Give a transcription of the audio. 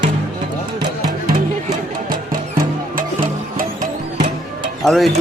Aro etu.